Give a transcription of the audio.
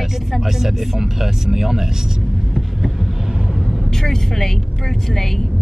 Good sentence. I said if I'm personally honest. Truthfully, brutally.